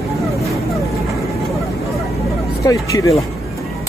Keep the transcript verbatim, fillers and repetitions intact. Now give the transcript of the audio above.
Sky Chidela.